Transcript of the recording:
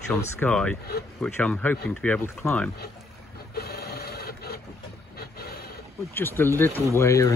On Skye, which I'm hoping to be able to climb. We're just a little way.